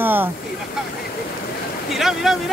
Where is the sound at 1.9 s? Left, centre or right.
Centre.